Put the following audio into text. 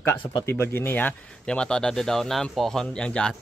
Seperti begini ya. Dia atau ada dedaunan pohon yang jatuh.